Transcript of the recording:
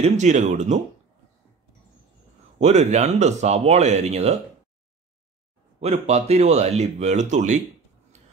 പെരുംജീരകം ഇടുന്നു. ഒരു 2 സവാള അരിഞ്ഞത്, ഒരു 10-20 അല്ലി വെളുത്തുള്ളി.